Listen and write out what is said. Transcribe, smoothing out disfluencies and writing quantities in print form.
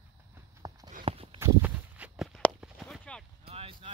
Good shot. Nice.